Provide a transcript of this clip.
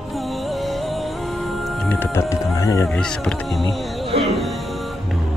Ini tepat di tengahnya ya guys, seperti ini.